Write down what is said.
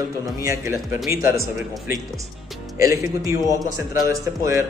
Autonomía que les permita resolver conflictos. El Ejecutivo ha concentrado este poder.